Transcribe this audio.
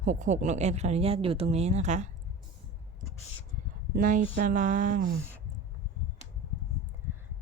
66น้องแอนขออนุญาตอยู่ตรงนี้นะคะ ในตาราง